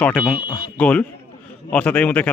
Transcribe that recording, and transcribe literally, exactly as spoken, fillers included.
Shot এবং গোল, অর্থাৎ এই মুহূর্তে খেলা।